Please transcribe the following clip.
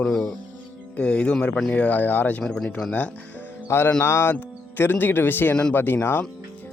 ஒரு இது மாதிரி பண்ணி ஆராய்ச்சி மாதிரி பண்ணிட்டு வந்தேன். அதில் நான் தெரிஞ்சுக்கிட்ட விஷயம் என்னென்னு பார்த்தீங்கன்னா,